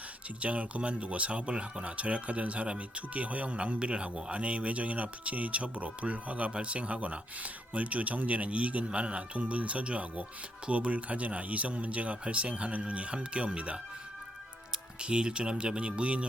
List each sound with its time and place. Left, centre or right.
0.3 s speech: right
3.8 s speech: right
6.5 s speech: right
15.0 s speech: right